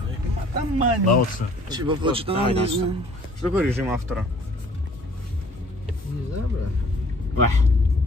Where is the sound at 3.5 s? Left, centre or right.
Centre.